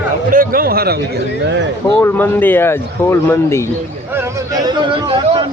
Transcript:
આપણે ઘઉં હારા આવી ગયા. ફૂલ મંદી આજ, ફૂલ મંદી.